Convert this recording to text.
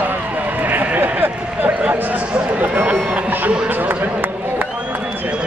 White Rice's Over the Belly Shorts are available at all fine retailers.